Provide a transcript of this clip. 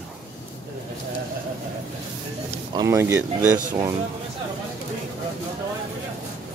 I'm gonna get this one.